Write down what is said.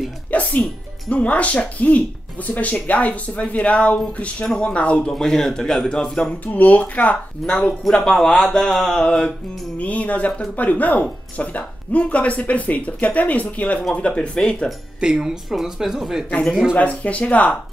E assim, não acha que você vai chegar e você vai virar o Cristiano Ronaldo amanhã, tá ligado? Vai ter uma vida muito louca, na loucura balada, em Minas e a puta que pariu. Não, sua vida nunca vai ser perfeita, porque até mesmo quem leva uma vida perfeita tem uns problemas pra resolver. Ainda tem lugares que quer chegar.